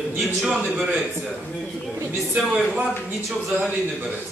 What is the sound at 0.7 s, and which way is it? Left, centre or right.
Speech, centre.